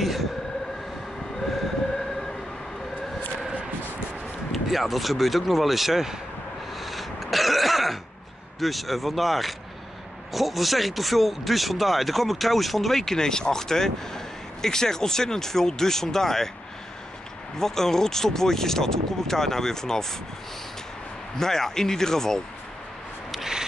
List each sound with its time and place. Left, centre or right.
0.0 s train: centre
4.5 s speech: centre
6.8 s throat clearing: centre
8.5 s speech: centre
17.6 s speech: centre
21.4 s speech: centre